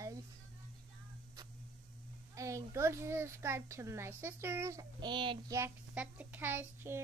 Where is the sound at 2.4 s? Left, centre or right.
Centre.